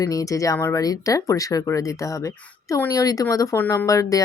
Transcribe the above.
নিয়েছে যে আমার বাড়িটা পরিষ্কার করে দিতে হবে। তো উনিও রীতিমতো ফোন নাম্বার দেওয়া।